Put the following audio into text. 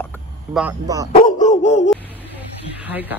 Bok, bok. Hi guys.